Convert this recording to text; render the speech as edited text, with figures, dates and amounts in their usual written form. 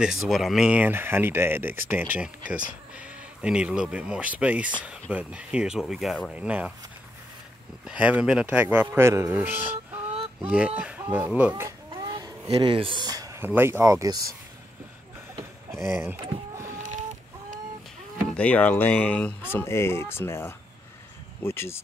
This is what I'm in. I need to add the extension because they need a little bit more space, but here's what we got right now. Haven't been attacked by predators yet, but look, it is late August and they are laying some eggs now, which is